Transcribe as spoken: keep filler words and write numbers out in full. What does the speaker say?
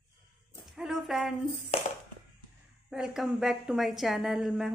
Hello friends, welcome back to my channel. मैं।